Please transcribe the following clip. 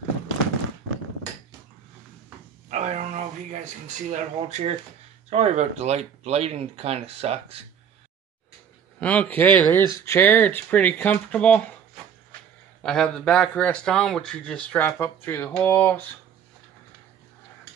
I don't know if you guys can see that whole chair. Sorry about the light. Lighting kind of sucks. Okay, there's the chair. It's pretty comfortable. I have the backrest on, which you just strap up through the holes.